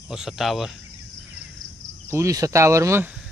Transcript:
और सतावर, पूरी सतावर में।